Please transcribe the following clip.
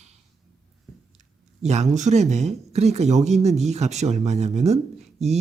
양수래네. 그러니까 여기 있는 이 값이 얼마냐면은